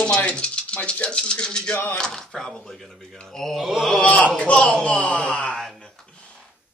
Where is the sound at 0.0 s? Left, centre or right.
Left; by 2.9 s centre.